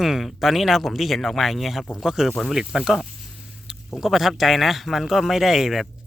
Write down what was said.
ตอนนี้นะครับผมที่เห็นออกมาอย่างเงี้ยครับผมก็คือผลผลิตมันก็ ผมก็ประทับใจนะ มันก็ไม่ได้แบบ